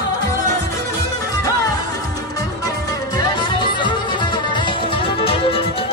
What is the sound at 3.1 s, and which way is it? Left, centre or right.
Music, centre.